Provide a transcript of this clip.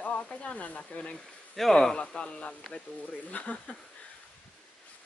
On aika jännän näköinen keula tällä veturilla.